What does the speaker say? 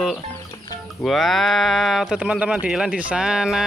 Wow, tuh teman-teman, di Ilan di sana.